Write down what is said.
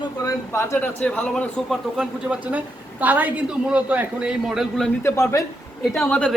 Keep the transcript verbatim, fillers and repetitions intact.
করেন, বাজেট আছে, ভালো ভালো সোফার দোকান খুঁজে পাচ্ছেন না, তারাই কিন্তু মূলত এখন এই মডেলগুলো নিতে পারবেন। এটা আমাদের।